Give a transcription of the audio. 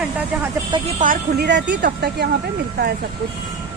घंटा जहाँ जब तक ये पार्क खुली रहती है तब तक यहाँ पे मिलता है सब कुछ।